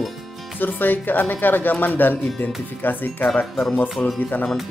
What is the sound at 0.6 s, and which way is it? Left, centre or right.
Speech, left.